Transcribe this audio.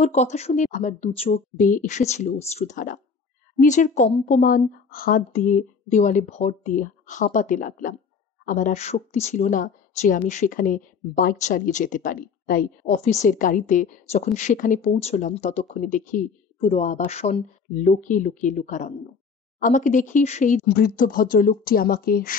ওর কথা শুনে আমার দু চোখ বেয়ে এসেছিল অশ্রুধারা। নিজের কম্পমান হাত দিয়ে দেওয়ালে ভর দিয়ে হাঁপাতে লাগলাম। আমার আর শক্তি ছিল না যে আমি সেখানে বাইক চালিয়ে যেতে পারি। তাই অফিসের গাড়িতে যখন সেখানে পৌঁছলাম ততক্ষণে দেখি পুরো আবাসন লোকে লোকে লোকারণ্য। আমাকে দেখেই সেই বৃদ্ধ ভদ্রলোকটি আমাকে